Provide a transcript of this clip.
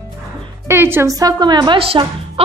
Evet canım, saklamaya başla.